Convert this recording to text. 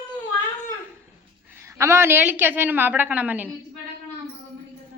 ಅಮ್ಮ, ಅವ್ನು ಹೇಳಿದ ಕೆಲಸ ಏನು ಮಾಡ್ಬೇಡ ಕಣಮ್ಮ ನೀನು.